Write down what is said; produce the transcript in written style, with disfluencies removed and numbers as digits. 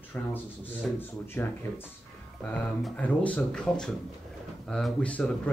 Trousers or suits or jackets, and also cotton. We sell a great